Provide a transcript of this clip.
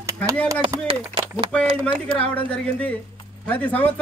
కళ్యాణ లక్ష్మి 35 మందికి రావడం జరిగింది. ప్రతి సంవత్సరం.